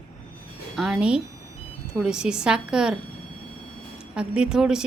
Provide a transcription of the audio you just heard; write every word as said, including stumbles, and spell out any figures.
आणि थोडीशी साखर, अगदी थोडीशी.